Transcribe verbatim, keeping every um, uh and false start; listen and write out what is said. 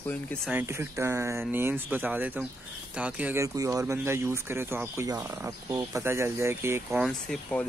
को इनके scientific names बता देता हूँ ताकि अगर कोई और बंदा यूज़ करे तो आपको या आपको पता चल जाए कि ये कौन से पौधे।